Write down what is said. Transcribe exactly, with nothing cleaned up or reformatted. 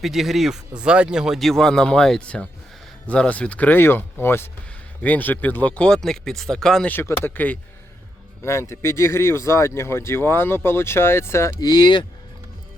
Підігрів заднього дивана мається. Зараз відкрию. Ось. Він же підлокотник, підстаканничок отакий. Гляньте, підігрів заднього дивану, виходить, і.